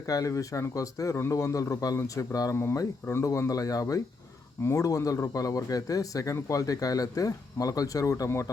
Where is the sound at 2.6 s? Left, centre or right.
Left.